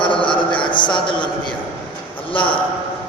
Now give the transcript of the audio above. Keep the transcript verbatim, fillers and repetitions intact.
அலல் அர்தி அஜ்சாதல் அன்பியா. அல்லாஹ்.